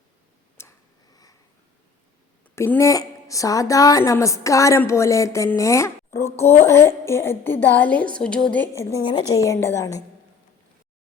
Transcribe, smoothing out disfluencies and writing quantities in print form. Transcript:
പിന്നെ സാധാ നമസ്കാരം പോലെ തന്നെ റുകൂഅ്, ഇഅ്തിദാൽ, സുജൂദ് എന്നിങ്ങനെ ചെയ്യേണ്ടതാണ്.